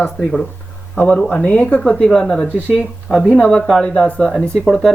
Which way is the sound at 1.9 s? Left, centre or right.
Centre.